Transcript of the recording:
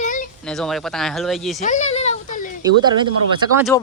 ને જો મારી પતંગ અહીં હલવાઈ ગઈ છે. એ ઉતાર નહીં તમારો ભાઈ ચકમાં જવો.